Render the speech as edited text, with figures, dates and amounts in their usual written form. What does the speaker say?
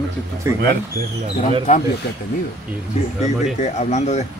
Sí. Muerte, la muerte. Gran cambio que ha tenido. Y Sí, fíjese que hablando de